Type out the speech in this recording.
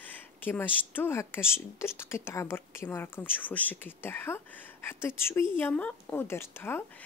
كيما شفتوا هكا درت قطعه برك كيما راكم تشوفوا الشكل تاعها، حطيت شوية ماء ودرتها.